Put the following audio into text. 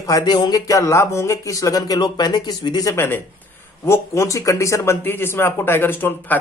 फायदे होंगे, क्या लाभ होंगे, किस लगन के लोग पहने, किस विधि से पहने, वो कौन सी कंडीशन बनती है जिसमें आपको टाइगर स्टोन।